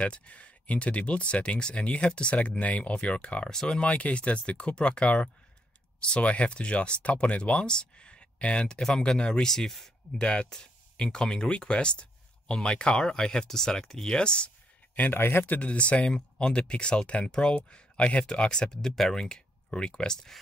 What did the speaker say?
Into the Bluetooth settings, and you have to select the name of your car. So in my case, that's the Cupra car. So I have to just tap on it once. And if I'm gonna receive that incoming request on my car, I have to select yes. And I have to do the same on the Pixel 10 Pro. I have to accept the pairing request.